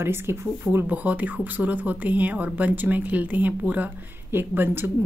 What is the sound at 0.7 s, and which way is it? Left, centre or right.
Speech, right.